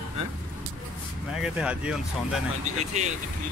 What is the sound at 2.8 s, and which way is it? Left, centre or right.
Speech, right.